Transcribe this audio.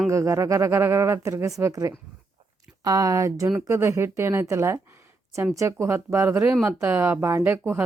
ಹಂಗೆ ಗರ ಗರ ಗರ ಗರ ತಿರ್ಗಿಸ್ಬೇಕು ರೀ. ಆ ಜುಣ್ಕದ ಹಿಟ್ಟು ಏನೈತಲ್ಲ, ಚಮಚಕ್ಕೂ ಹತ್ತಬಾರ್ದು ರೀ ಮತ್ತು ಆ ಬಾಂಡೆಕ್ಕೂ.